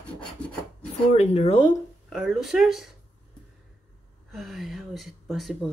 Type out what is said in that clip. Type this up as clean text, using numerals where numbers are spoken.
Four in a row are losers? Ay, how is it possible?